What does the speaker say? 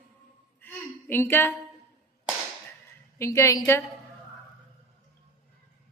ఇంకా ఇంకా ఇంకా.